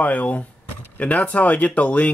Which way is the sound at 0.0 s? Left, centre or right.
Left.